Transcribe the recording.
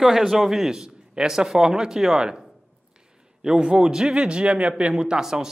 Que eu resolvo isso? Essa fórmula aqui, olha. Eu vou dividir a minha permutação